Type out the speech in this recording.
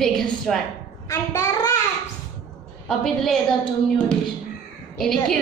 Biggest one. Under wraps. അപ്പൊ ഇതിൽ ഏതാ ഏറ്റവും ന്യൂ അഡീഷൻ? എനിക്ക്.